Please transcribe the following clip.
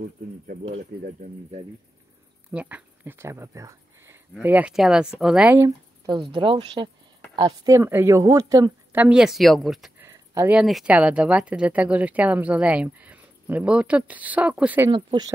Nie, nie trzeba było. Bo ja chciała z olejem, to zdrowsze, a z tym jogurtem, tam jest jogurt, ale ja nie chciała dawać, dlatego że chciałam z olejem. Bo to soku silno puszcza.